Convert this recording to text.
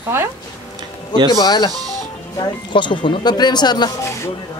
भयो? ओके भयो ल। कसको फोन हो? ल प्रेम सर ल।